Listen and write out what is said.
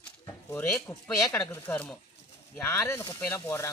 ஒரே குப்பையா கிடக்குது கருமம். யாரு அந்த குப்பையெல்லாம் போடுறாங்க?